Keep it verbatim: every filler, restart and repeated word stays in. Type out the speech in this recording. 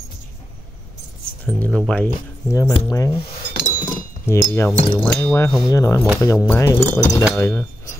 Hình như là vậy, nhớ mang máng. Nhiều dòng nhiều máy quá không nhớ nổi, một cái dòng máy biết bao nhiêu đời nữa.